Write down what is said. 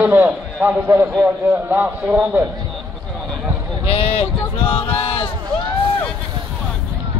Gaan we bellen voor de laatste ronde. Nee, Floris!